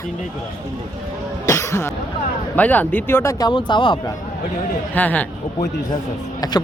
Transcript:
ভাইজান, দ্বিতীয়টা কেমন চাওয়া আপনার? হ্যাঁ হ্যাঁ। ও 35,000। 100।